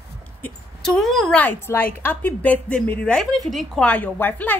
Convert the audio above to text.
To even write like happy birthday Mary, right? Even if you didn't call her your wife, like.